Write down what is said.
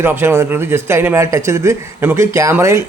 Option വന്നിട്ടുള്ളത്. Just അതിനെ മേലെ ടച്ച് ചെയ്തിട്ട് നമുക്ക് ക്യാമറയിൽ